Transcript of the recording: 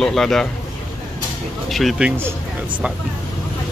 Telur lada. Three things. Let's start.